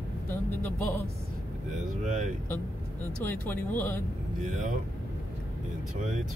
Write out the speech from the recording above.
I'm the boss. That's right. In 2021. Yep. In 2021.